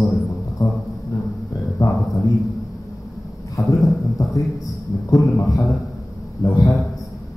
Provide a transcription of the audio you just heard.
المنتقات. نعم. بعد قليل. حضرتك انتقيت من كل مرحلة لوحات.